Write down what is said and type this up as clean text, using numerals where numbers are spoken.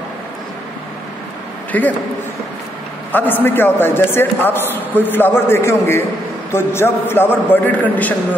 ठीक है। अब इसमें क्या होता है, जैसे आप कोई फ्लावर देखे होंगे तो जब flower budded condition में